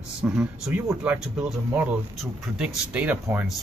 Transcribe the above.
So you would like to build a model to predict data points.